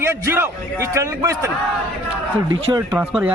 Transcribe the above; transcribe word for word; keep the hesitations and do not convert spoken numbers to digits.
Zero. ಇಷ್ಟು ಹೇಳಲಿಕ್ಕೆ ಬಯಸ್ತೇನೆ. Sir, D C transfer.